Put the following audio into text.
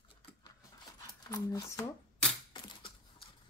Einmal so.